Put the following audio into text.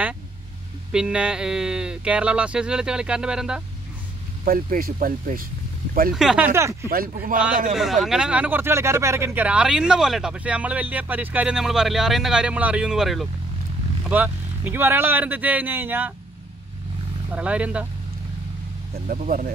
പിന്നെ കേരള ബ്ലാസ്റ്റേഴ്സ് കളിച്ച കളിക്കാരന്റെ പേരെന്താ? പൽപേഷ്. പൽപേഷ്. അങ്ങനെ കുറച്ച് കളിക്കാരുടെ പേരൊക്കെ എനിക്കറിയാം, അറിയുന്ന പോലെ കേട്ടോ. പക്ഷെ നമ്മൾ വലിയ പരിഷ്കാരം നമ്മൾ പറയില്ല, അറിയുന്ന കാര്യം നമ്മൾ അറിയുമെന്ന് പറയുള്ളൂ. അപ്പൊ എനിക്ക് പറയാനുള്ള കാര്യം എന്താ വെച്ച് കഴിഞ്ഞാൽ, പറയാനുള്ള കാര്യം എന്താ? എന്താ പറഞ്ഞത്?